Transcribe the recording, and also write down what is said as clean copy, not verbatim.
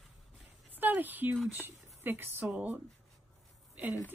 It's not a huge thick sole, and